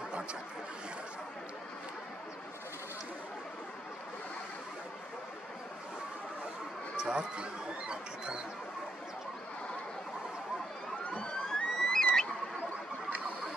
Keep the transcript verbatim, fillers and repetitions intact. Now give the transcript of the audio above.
Bacak. Saat.